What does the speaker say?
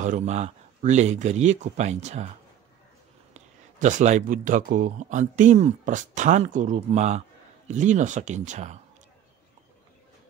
हरूमा उल्लेख गरिएको पाइन्छ, जसलाई बुद्धको अन्तिम प्रस्थानको रूपमा लिन सकिन्छ।